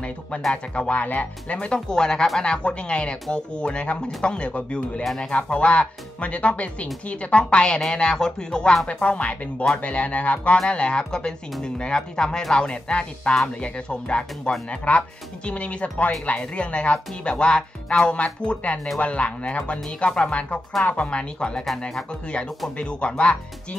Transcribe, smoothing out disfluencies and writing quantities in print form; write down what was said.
ในทุกบรรดาจักรวาลและไม่ต้องกลัวนะครับอนาคตยังไงเนี่ยโกคูนะครับมันจะต้องเหนือกว่าบิลอยู่แล้วนะครับเพราะว่ามันจะต้องเป็นสิ่งที่จะต้องไปในอนาคตคือเขาวางไปเป้าหมายเป็นบอสไปแล้วนะครับก็นั่นแหละครับก็เป็นสิ่งหนึ่งนะครับที่ทำให้เราเนี่ยน่าติดตามหรืออยากจะชมดราก้อนบอลนะครับจริงๆมันยังมี spoil อีกหลายเรื่องนะครับที่แบบว่าเรามาพูดกันในวันหลังนะครับวันนี้ก็ประมาณคร่าวๆประมาณนี้ก่อนแล้วกันนะครับก็คืออยากทุกคนไปดูก่อนว่าจริง